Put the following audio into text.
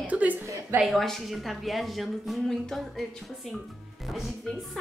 Tudo isso. Véi, eu acho que a gente tá viajando muito, tipo assim, a gente nem sabe.